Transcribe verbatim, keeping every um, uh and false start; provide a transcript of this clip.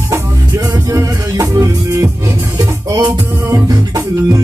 Yeah, yeah, now you feeling it. Oh, girl, you be killing it.